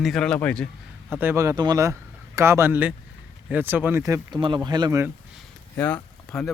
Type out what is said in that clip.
करायला पाहिजे. आता हे बघा, तुम्हाला का बांधले याचं पण इथे तुम्हाला पाहायला मिळेल. ह्या फांद्या.